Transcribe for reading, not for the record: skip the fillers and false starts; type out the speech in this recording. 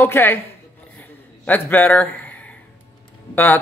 Okay, that's better.